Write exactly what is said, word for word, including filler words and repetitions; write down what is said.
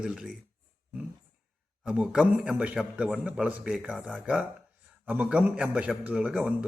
ರೀ. ಅಮುಕಂ ಎಂಬ ಶಬ್ದವನ್ನು ಬಳಸಬೇಕಾದಾಗ ಅಮುಕಂ ಎಂಬ ಶಬ್ದದೊಳಗೆ ಒಂದು.